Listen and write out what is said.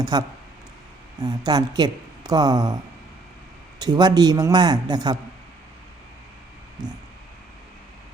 นะครับ การเก็บก็ ถือว่าดีมากๆนะครับ